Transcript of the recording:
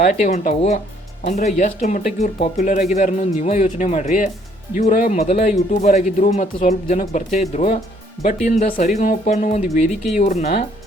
ದಾಟಿ ಹೊಂಟಾವು. ಅಂದ್ರೆ ಎಷ್ಟು ಮಟ್ಟಕ್ಕೆ ಇವ್ರು ಪಾಪ್ಯುಲರ್ ಆಗಿದ್ದಾರೆ ಅನ್ನೋದು ನೀವೇ ಯೋಚನೆ ಮಾಡಿರಿ. ಇವರ ಮೊದಲ ಯೂಟ್ಯೂಬರ್ ಆಗಿದ್ದರು ಮತ್ತು ಸ್ವಲ್ಪ ಜನಕ್ಕೆ ಪರಿಚಯ ಇದ್ದರು. ಬಟ್ ಇಂದ ಸರಿಗಮಪ ಅನ್ನೋ ಒಂದು ವೇದಿಕೆ ಇವ್ರನ್ನ.